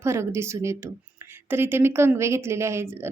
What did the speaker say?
फरक दिसून येतो. तर इथे मी कंगवे घेतलेले आहे.